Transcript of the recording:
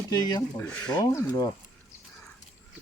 Degan. Shundoq.